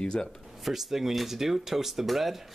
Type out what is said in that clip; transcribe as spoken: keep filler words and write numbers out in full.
Use up. First thing we need to do, toast the bread.